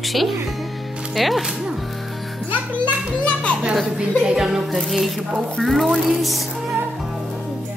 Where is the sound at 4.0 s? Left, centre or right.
Centre.